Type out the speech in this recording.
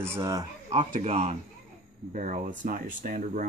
Is a octagon barrel. It's not your standard round.